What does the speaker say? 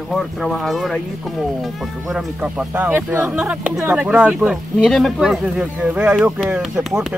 Mejor trabajador allí como para que fuera mi capataz, o sea, no mi caporal, pues. Míreme, pues. Entonces, el que vea yo que se porte